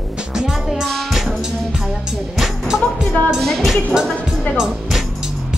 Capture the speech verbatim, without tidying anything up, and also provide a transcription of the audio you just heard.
안녕하세요. 오늘은 다이어트에 대한 허벅지가 눈에 띄게 줄었다 싶을 때가.